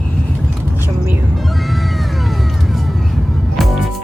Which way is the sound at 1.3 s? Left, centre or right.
Centre.